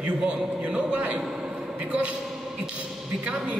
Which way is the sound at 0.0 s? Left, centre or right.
Right.